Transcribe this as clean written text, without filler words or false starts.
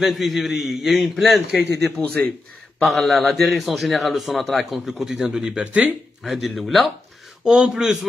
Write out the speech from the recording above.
28 février, il y a eu une plainte qui a été déposée par la direction générale de Sonatrach contre le quotidien de Liberté. هذه الأولى. En plus,